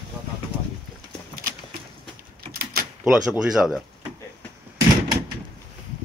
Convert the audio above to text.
Tuleeko joku sisään vielä? Ei.